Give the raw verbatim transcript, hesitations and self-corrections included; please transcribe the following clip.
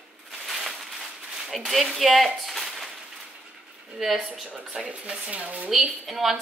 I did get this, which it looks like it's missing a leaf in one